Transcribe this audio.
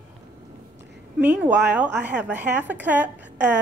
Meanwhile, I have a half a cup